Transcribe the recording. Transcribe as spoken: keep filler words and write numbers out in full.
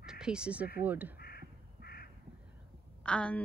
pieces of wood. And